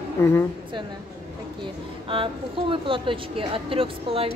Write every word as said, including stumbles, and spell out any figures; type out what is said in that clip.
Угу. Цены такие. А пуховые платочки от трех с половиной.